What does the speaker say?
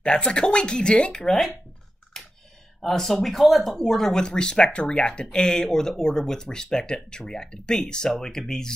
That's a coinky dink, right? So we call that the order with respect to reactant A or the order with respect to reactant B. So it could be